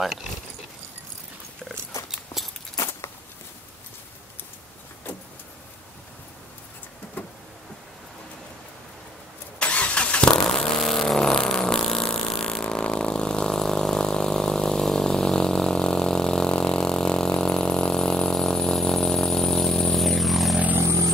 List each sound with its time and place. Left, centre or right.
0.0 s speech: centre
7.2 s a sound: left
9.6 s vehicle: left
10.3 s vehicle: centre